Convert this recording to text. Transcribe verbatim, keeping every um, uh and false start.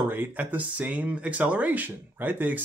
At the same acceleration, right? They